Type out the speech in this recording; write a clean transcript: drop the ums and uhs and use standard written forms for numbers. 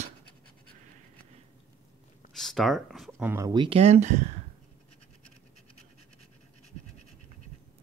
Start on my weekend.